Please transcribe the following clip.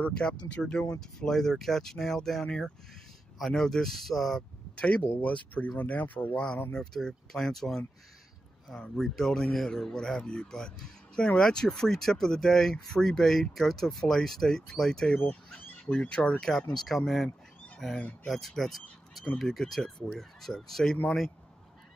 Captains are doing to fillet their catch now down here. I know this table was pretty run down for a while. I don't know if there are plans on rebuilding it or what have you. But so anyway, that's your free tip of the day. Free bait. Go to the fillet table where your charter captains come in, and it's going to be a good tip for you. So save money.